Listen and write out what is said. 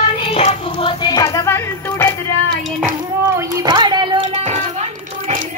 భగవంతుడెదురాయనమ్మో ఈ వాడలోన.